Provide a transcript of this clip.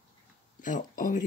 Now already.